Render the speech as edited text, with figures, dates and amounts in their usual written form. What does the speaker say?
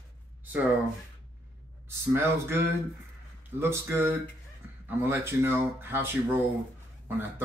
So, smells good, looks good. I'm gonna let you know how she rolled when I